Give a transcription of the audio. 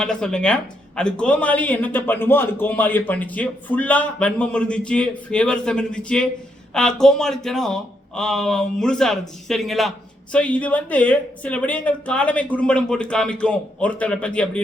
சொல்லுங்க. அது கோமாளி என்னத்தை பண்ணுமோ அது கோமாளியை பண்ணிச்சு. ஃபுல்லாக வன்மம் இருந்துச்சு, ஃபேவரிசம் இருந்துச்சு, கோமாளித்தனம் முழுசாக இருந்துச்சு. சரிங்களா? ஸோ இது வந்து சில விடயங்கள் காலமே குறும்படம் போட்டு காமிக்கும் ஒருத்தரை பற்றி. அப்படி.